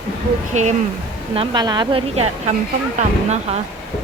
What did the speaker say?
ปูเค็ม น้ำปลาร้าเพื่อที่จะทำส้มตำนะคะ